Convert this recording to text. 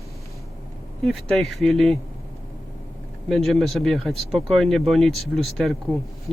I w tej chwili będziemy sobie jechać spokojnie, bo nic w lusterku.